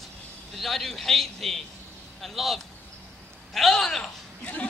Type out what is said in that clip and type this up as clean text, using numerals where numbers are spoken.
That I do hate thee and love Helena.